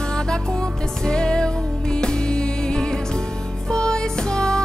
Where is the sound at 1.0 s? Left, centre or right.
Centre.